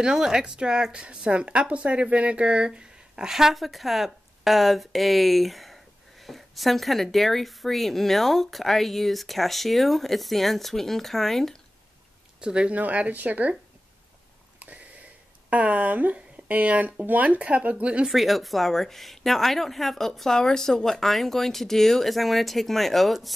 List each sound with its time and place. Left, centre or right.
0.0 s a woman's voice: centre
12.4 s speech: centre
12.7 s speech: right
14.6 s a sound: right
15.5 s speech: right
18.1 s a woman's voice: centre